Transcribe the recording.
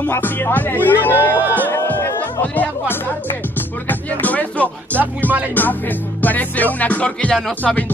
Vale, esos gestos podrían guardarse, porque haciendo eso das muy mala imagen. Parece un actor que ya no sabe.